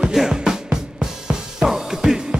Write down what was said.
Yeah. Funky beat.